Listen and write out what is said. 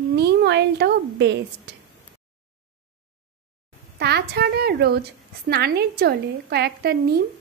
নিম অয়েলটাও বেস্ট। তাছাড়া রোজ স্নানের জলে কয়েকটা নিম।